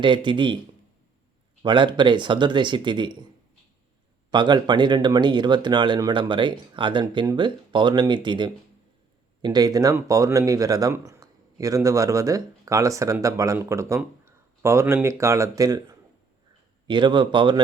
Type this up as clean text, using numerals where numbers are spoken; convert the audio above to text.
இன்றைய திதி வளர்பிறை சதுர்தசி திதி பகல் 12 மணி 24 நிமிடம் வரை. அதன் பின்பு பௌர்ணமி திதி. இன்றைய தினம் பௌர்ணமி விரதம் இருந்து வருவது கால சிறந்த பலன் கொடுக்கும். பௌர்ணமி காலத்தில் இரவு பௌர்ணமி.